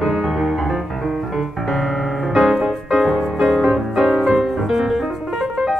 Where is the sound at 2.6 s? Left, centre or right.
Centre.